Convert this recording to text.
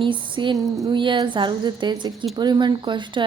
নিচে নুইয়া ঝাড়ু দিতে যে কি পরিমাণ কষ্ট।